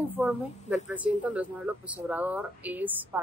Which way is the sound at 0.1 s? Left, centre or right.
Centre.